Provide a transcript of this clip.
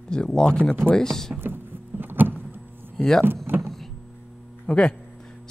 Does it lock into place? Yep. Okay.